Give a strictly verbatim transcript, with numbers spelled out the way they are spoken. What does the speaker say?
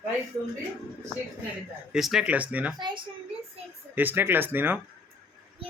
Five ತುಂಬಿ six ನಡೀತಾ ಇದೆ. ಎಷ್ಟನೇ ಕ್ಲಾಸ್ ನೀನು? Five six. ಎಷ್ಟನೇ ಕ್ಲಾಸ್ ನೀನು?